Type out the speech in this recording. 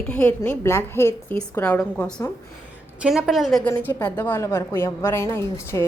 హెయిర్ని black hair తీసుకురావడం కోసం చిన్నపిల్లల దగ్గర నుంచి పెద్దవాళ్ళ వరకు ఎవరైనా యూస్ చేయొచ్చు.